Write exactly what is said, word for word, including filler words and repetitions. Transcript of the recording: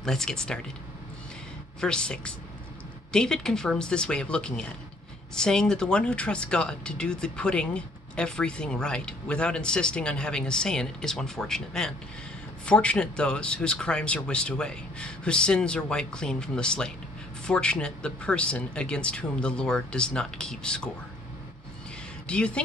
Let's get started. Verse six. David confirms this way of looking at it, saying that the one who trusts God to do the putting everything right without insisting on having a say in it is one fortunate man. Fortunate those whose crimes are whisked away, whose sins are wiped clean from the slate. Fortunate the person against whom the Lord does not keep score. Do you think